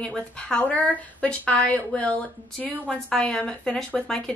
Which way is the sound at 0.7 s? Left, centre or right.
Left.